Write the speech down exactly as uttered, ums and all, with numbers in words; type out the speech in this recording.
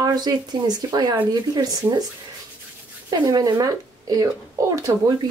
Arzu ettiğiniz gibi ayarlayabilirsiniz. Ben hemen hemen e, orta boy bir